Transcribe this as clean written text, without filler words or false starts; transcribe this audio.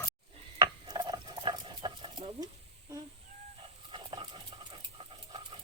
বাবু।